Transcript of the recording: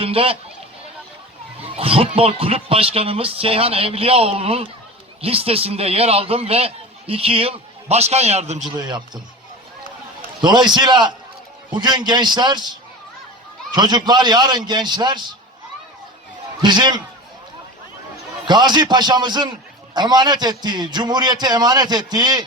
Futbol Kulüp Başkanımız Seyhan Evliyaoğlu'nun listesinde yer aldım ve 2 yıl başkan yardımcılığı yaptım. Dolayısıyla bugün gençler, çocuklar, yarın gençler bizim Gazi Paşa'mızın emanet ettiği, Cumhuriyeti emanet ettiği.